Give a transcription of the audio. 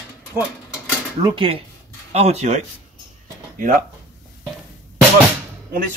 Loquet à retirer. Et là, hop, on est sur